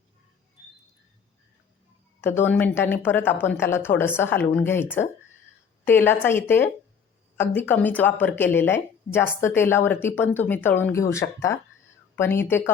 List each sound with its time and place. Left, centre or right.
2.2 s a woman's voice: centre